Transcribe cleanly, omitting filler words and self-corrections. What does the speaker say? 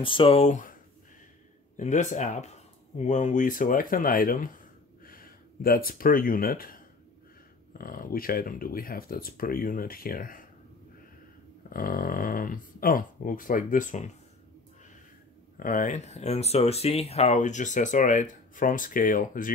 So in this app, when we select an item that's per unit, which item do we have that's per unit here? Oh, looks like this one. All right, and so see how it just says, all right, from scale,